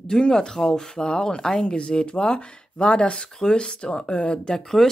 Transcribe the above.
Dünger drauf war und eingesät war, war der größte